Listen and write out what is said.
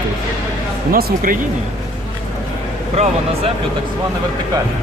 У нас в Україні право на землю так зване вертикальне.